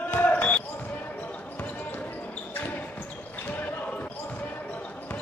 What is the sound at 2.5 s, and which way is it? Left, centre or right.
Basketball bounce, left.